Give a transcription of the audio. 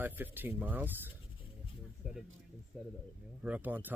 15 miles. Instead of the oatmeal. We're up on top.